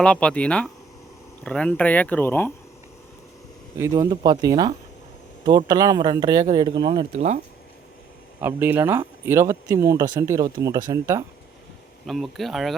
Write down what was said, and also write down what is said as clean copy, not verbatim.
பார்த்தீங்கன்னா 2.5 ஏக்கர் வரும். இது வந்து பார்த்தீங்கன்னா டோட்டலாக நம்ம 2.5 ஏக்கர் எடுக்கணும்னு எடுத்துக்கலாம். அப்படி இல்லைன்னா 23.5 சென்ட், 23.5 சென்ட்டாக நமக்கு அழகாக.